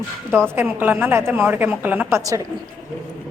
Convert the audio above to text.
దోసకాయ ముక్కలన్నా లేకపోతే మామిడికాయ ముక్కలన్నా పచ్చడి.